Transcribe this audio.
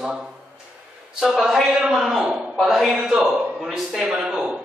so 15ను మనము 15తో గుణిస్తే మనకు